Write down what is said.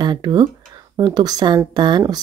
Aduk. Untuk santan